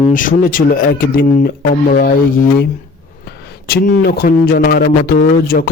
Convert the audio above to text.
শুনেছিল একদিন অমরায় গিয়ে। ছিন্ন খঞ্জনার মতো।